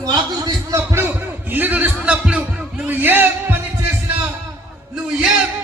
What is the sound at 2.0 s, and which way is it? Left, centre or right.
Music, centre.